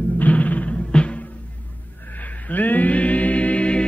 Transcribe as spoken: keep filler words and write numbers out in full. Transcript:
Leave.